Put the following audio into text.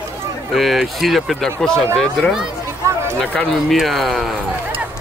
1500 δέντρα, να κάνουμε μία